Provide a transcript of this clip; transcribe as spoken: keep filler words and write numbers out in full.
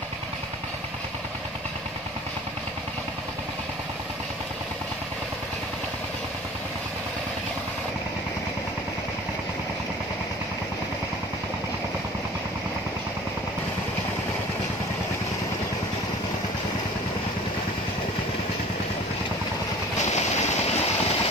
(no speech)